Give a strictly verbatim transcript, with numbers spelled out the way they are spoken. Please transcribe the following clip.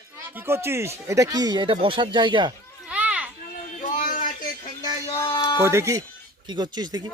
কি করছিস? এটা কি? এটা বসার জায়গা? কই দেখি কি করছিস দেখি।